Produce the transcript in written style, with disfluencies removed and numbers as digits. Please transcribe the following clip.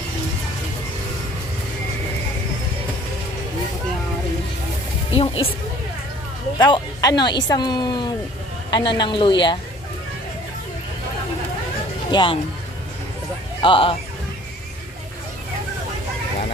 Yung ano, isang ano ng luya. Yan. Oo.